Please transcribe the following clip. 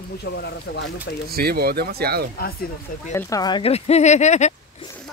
Mucho la Rosa de Guadalupe, yo. Sí, vos demasiado. Ácido se El tabaco.